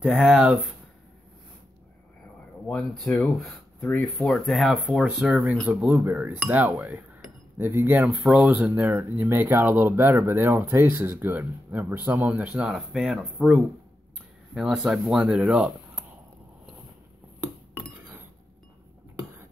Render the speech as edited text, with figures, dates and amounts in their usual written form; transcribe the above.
To have 1, 2, 3, 4, to have 4 servings of blueberries that way. If you get them frozen there, you make out a little better, but they don't taste as good. And for someone that's not a fan of fruit, unless I blended it up.